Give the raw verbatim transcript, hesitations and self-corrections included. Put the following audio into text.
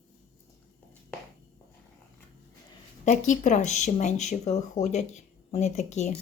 Такі краще менші виходять. Вони такі.